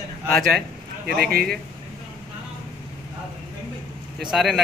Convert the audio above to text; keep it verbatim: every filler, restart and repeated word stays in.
आ जाए। ये देख लीजिए, ये सारे।